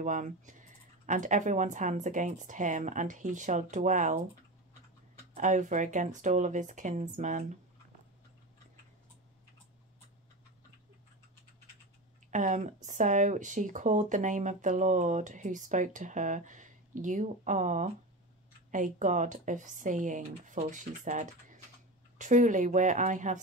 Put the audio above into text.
And everyone's hands against him, and he shall dwell over against all of his kinsmen. So she called the name of the Lord who spoke to her. You are a God of seeing, for she said, truly where I have